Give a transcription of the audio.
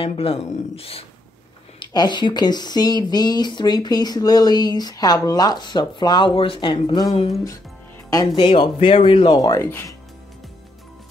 And blooms. As you can see, these three peace lilies have lots of flowers and blooms, and they are very large.